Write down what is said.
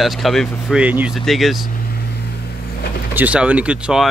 Let us come in for free and use the diggers. Just having a good time.